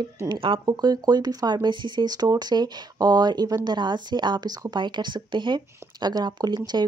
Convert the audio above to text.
आपको कोई भी फार्मेसी से, स्टोर से और इवन दराज से आप इसको बाय कर सकते हैं। अगर आपको लिंक चाहिए।